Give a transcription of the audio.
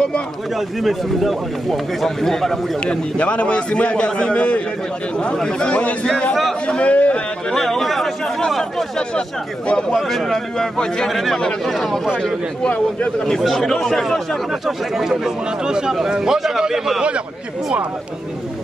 Jamani, mwenye simu yake azime. Mwenye simu yake azime. Ngoja kifua.